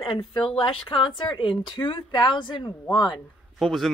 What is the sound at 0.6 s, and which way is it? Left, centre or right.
Speech, left.